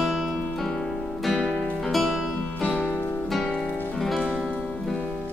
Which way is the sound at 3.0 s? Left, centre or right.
Left.